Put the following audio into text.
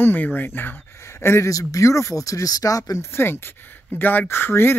Me right now. And it is beautiful to just stop and think God created.